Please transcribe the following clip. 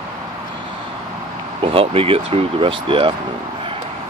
Will help me get through the rest of the afternoon.